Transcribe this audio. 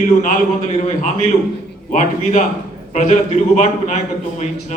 420 హామీలు, వాటి మీద ప్రజల తిరుగుబాటుకు నాయకత్వం వహించిన.